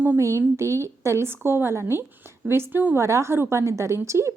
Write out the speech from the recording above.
ఏంటి తెలుసుకోవాలని విష్ణువు వరాహ రూపాన్ని ధరించి.